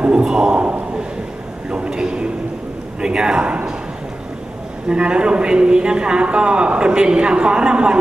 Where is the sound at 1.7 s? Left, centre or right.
Centre.